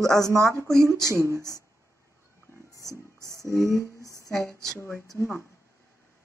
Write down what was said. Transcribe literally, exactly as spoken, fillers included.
As nove correntinhas. Quatro, cinco, seis, sete, oito, nove.